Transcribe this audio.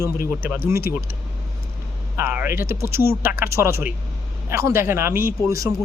নম্বরি করতে বা দুর্নীতি করতে। আর এটাতে প্রচুর টাকার ছড়াছড়ি। এখন দেখেন, আমি পরিশ্রম।